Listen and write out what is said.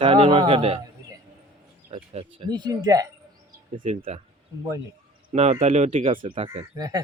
চায়নি মার্কেটে। আচ্ছা আচ্ছা। নিশ্চিন্তা। চিন্তা বলে। না, তাহলেও ঠিক আছে, থাকেন।